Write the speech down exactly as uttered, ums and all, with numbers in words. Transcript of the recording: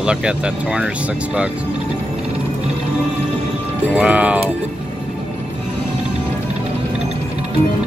Look at that, two hundred six bucks. Wow.